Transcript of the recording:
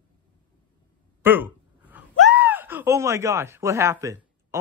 Boo! Oh my gosh, what happened?